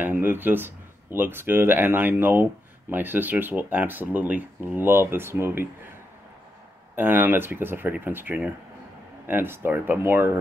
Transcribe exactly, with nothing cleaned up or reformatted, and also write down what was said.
And it just looks good, and I know my sisters will absolutely love this movie. And that's because of Freddie Prinze Junior and the story, but more.